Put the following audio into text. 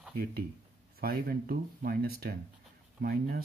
80, 5 into minus 10 minus.